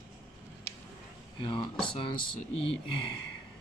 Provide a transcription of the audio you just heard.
L31。